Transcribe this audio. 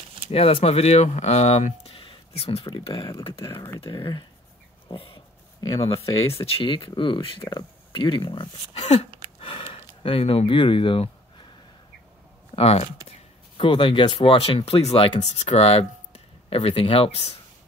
Yeah, that's my video. This one's pretty bad. Look at that right there. Oh. And on the face, the cheek. Ooh, she's got a beauty mark. That ain't no beauty, though. All right. Cool. Thank you guys for watching. Please like and subscribe. Everything helps.